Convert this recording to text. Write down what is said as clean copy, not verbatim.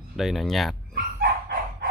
Đây là nhạt.